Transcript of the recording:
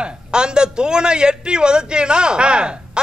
அந்த தூணை எட்டி உதச்சினா.